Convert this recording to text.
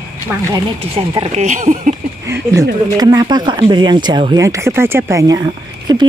Manggane disenterke. Loh, kenapa kok ambil yang jauh? Yang deket aja banyak. Iki.